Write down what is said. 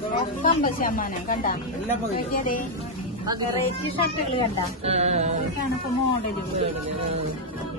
ഒക്കെ 50% കണ്ടാ. നോക്കിയതേ, വെറൈറ്റി ഷർട്ടുകൾ കണ്ടാ. ഇതൊക്കെയാണ് ഇപ്പൊ മോഡല്.